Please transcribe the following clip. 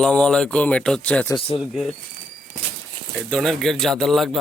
আসসালামু আলাইকুম। এটা হচ্ছে এসএসের গেট। এই ধরনের গেট যাদের লাগবে।